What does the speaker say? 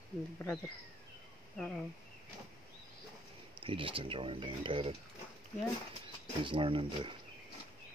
The brother. Uh-oh. He's just enjoying being petted. Yeah. He's learning to.